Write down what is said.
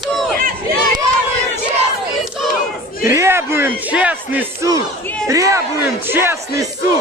Требуем честный суд! Требуем честный суд! Требуем честный суд!